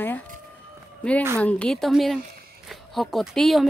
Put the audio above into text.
Allá. Miren, manguitos, miren. Jocotillos.